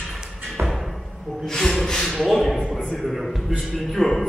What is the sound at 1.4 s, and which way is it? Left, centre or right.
Gasp, centre.